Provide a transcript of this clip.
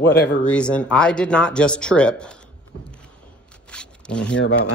Whatever reason, I did not just trip. Gonna hear about